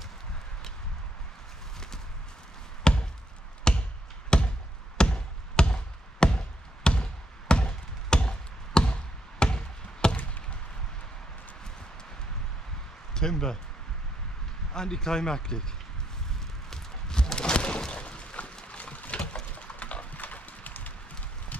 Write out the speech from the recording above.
Timber. Anticlimactic.